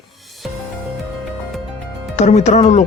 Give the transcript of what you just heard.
तर मित्रांनो.